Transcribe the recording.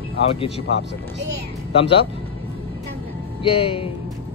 I'll get you popsicles. Yeah. Thumbs up? Thumbs up. Yay.